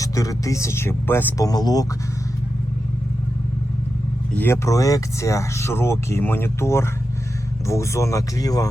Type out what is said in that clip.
4000 без помилок. Є проекція, широкий монітор, двохзонна кліма.